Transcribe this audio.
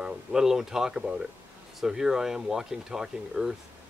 Let alone talk about it. So here I am walking, talking Earth.